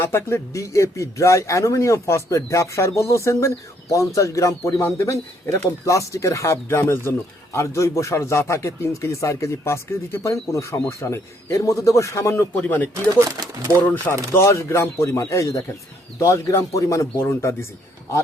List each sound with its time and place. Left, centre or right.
0.0 s speech: left
12.5 s speech: left
12.9 s speech: right
13.8 s speech: left
14.3 s speech: left